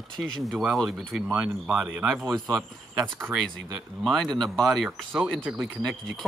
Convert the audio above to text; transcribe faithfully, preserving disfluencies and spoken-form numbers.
Cartesian duality between mind and body. And I've always thought that's crazy. The mind and the body are so integrally connected you can't.